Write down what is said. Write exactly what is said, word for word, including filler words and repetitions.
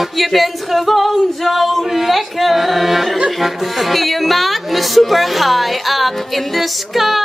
Je bent gewoon zo lekker. Je maakt me super high up in the sky.